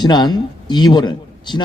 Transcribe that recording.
지난 2월을.